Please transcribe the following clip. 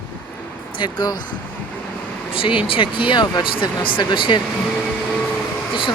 Tego przyjęcia Kijowa 14 sierpnia.